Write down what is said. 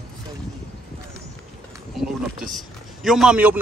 I'm gonna open up this. You don't mind me opening